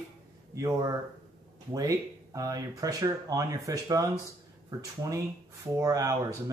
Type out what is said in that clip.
Your weight, your pressure on your Fishbonz for 24 hours.